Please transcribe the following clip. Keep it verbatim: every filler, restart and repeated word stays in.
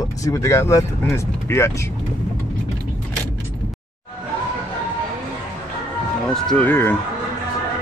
See what they got left in this bitch. All still here.